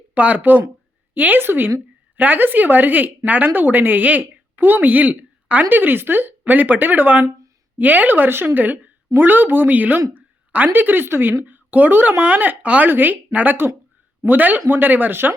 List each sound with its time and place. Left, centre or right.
0.1 s a woman's voice: right
2.1 s a woman's voice: right
11.4 s a woman's voice: right